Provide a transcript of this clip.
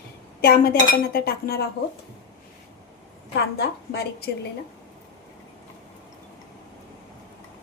त्यामध्ये आपण आता टाकणार आहोत कांदा बारीक चिरलेला.